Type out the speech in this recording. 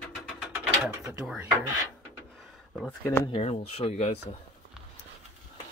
Tap the door here. But let's get in here and we'll show you guys.